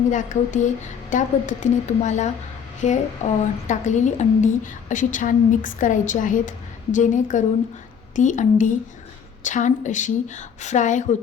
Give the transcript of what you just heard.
मी दाखवते त्या पद्धतीने तुम्हाला हे टाकलेली अंडी अशी छान मिक्स करायची आहेत, जेणेकरून ती अंडी छान अशी फ्राय होत.